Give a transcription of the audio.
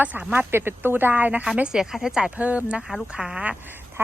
สามารถเปลี่ยนเป็นตู้ได้นะคะ ไม่เสียค่าใช้จ่ายเพิ่มนะคะ ลูกค้า